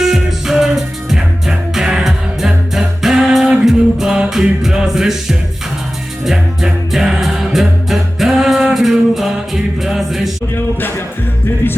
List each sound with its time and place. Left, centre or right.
0.0 s music: centre
10.5 s a capella: left
11.6 s music: left